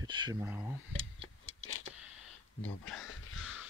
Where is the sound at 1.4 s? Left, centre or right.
Left.